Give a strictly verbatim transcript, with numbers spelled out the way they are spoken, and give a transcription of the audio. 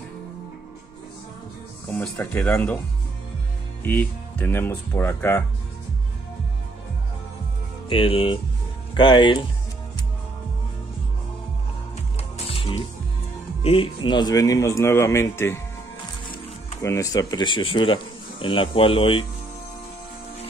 Cómo está quedando. Y tenemos por acá el Kyle, ¿sí? Y nos venimos nuevamente con nuestra preciosura, en la cual hoy